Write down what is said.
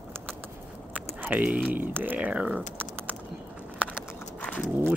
Hey there. Oh,